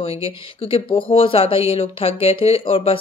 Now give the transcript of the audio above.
सोएंगे, क्योंकि बहुत ज़्यादा ये लोग थक गए थे और बस।